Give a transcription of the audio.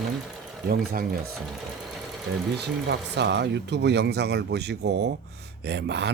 영상이었습니다. 미신박사 유튜브 영상을 보시고 많은.